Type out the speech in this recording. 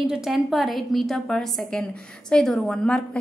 Into 10 power 8 meter per second. So இது ஒரு 1 mark.